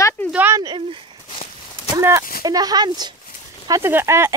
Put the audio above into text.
Gerade einen Dorn in der Hand. Hatte.